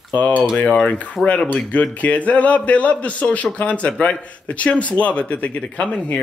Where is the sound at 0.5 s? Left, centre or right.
Left.